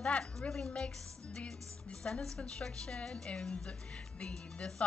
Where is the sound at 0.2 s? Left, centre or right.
Centre.